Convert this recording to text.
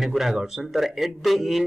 कुरा गर्छन्, तर at the end.